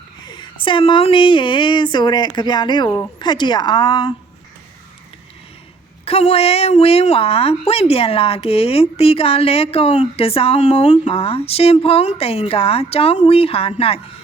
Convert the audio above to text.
ဆယ်မောင်းနှင်းရေဆိုတဲ့ကြပြလေးကိုဖတ်ကြည့်ရအောင်။ခဝဲဝင်းဝါပွင့်ပြန်လာကေတီကာလဲကုန်းတစောင်းမုံမှာရှင်ဖုံးတိန်ကကျောင်းဝိဟာ၌